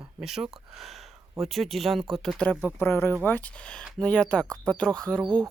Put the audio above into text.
Мішок. Оцю ділянку то треба проривати. Ну, я так потрохи рву.